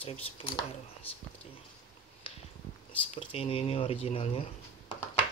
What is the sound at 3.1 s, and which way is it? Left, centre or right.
Speech, left.